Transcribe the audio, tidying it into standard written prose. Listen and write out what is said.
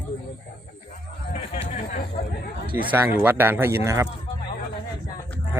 ที่สร้างอยู่วัดดานพระอินทร์นะครับ